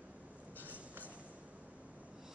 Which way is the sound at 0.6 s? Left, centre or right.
Right.